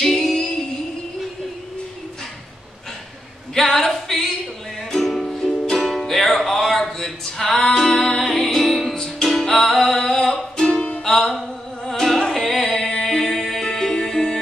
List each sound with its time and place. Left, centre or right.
0.0 s music: centre
3.5 s a sound: centre
5.0 s music: centre